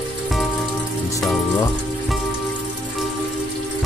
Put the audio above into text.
Insya Allah.